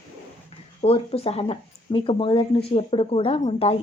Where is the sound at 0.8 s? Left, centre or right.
Left.